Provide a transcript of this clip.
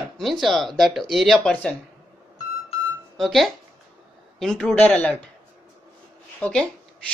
Means that area person. Okay, intruder alert. Okay.